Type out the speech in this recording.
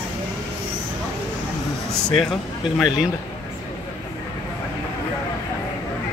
Serra, coisa mais linda.